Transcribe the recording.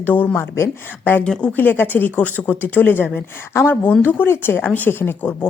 দৌড় মারবেন বা একজন উকিলের কাছে রিকোর্স করতে চলে যাবেন। আমার বন্ধু করেছে, আমি সেখানে করব।